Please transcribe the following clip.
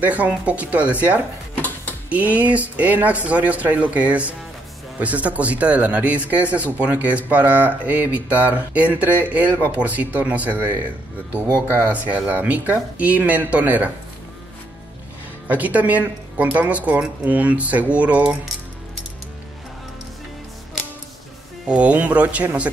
Deja un poquito a desear. Y en accesorios trae lo que es pues esta cosita de la nariz, que se supone que es para evitar entre el vaporcito, no sé, de tu boca hacia la mica, y mentonera. Aquí también contamos con un seguro o un broche, no sé.